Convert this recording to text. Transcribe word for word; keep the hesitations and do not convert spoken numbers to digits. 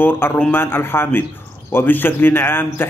الرمان الحامض، وبشكل عام.